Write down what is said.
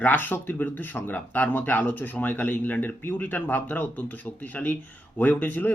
রাজশক্তির বিরুদ্ধে সংগ্রাম। তার মতে আলোচ্য সময়কালে ইংল্যান্ডের পিউরিটান ভাবধারা অত্যন্ত শক্তিশালী হয়ে উঠেছিল।